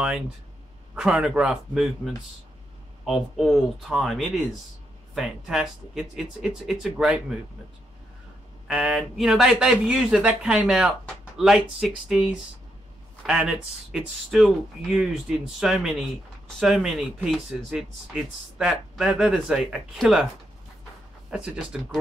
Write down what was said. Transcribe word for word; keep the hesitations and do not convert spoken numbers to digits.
Chronograph movements of all time. It is fantastic. It's it's it's it's a great movement, and you know they they've used it. That came out late sixties, and it's it's still used in so many so many pieces. It's it's that that that is a, a killer. That's a, just a